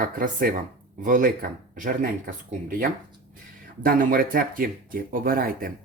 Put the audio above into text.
Красива, велика, жирненька скумбрія. В даному рецепті обирайте.